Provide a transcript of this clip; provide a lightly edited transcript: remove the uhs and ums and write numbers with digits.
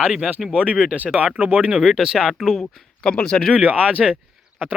મારી ભેંસની body weight હશે તો આટલો બોડીનો વેટ હશે, આટલું કમ્પલસરી જોઈ લો. આ છે આ.